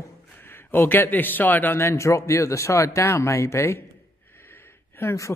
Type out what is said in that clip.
Or get this side and then drop the other side down, maybe. Don't